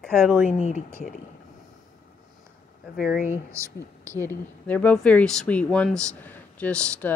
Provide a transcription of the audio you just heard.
Cuddly, needy kitty. A very sweet kitty. They're both very sweet. One's just